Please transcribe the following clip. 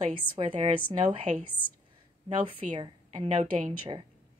Place where there is no haste, no fear, and no danger.